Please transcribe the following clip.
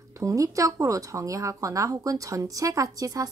독립적으로 정의하거나 혹은 전체 가치.